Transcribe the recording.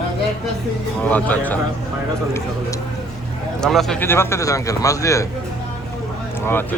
ও আচ্ছা আচ্ছা। আমরা আজকে কি দিয়ে ভাত খেতেছেন আঙ্কেল? মাছ দিয়ে? ও আচ্ছা।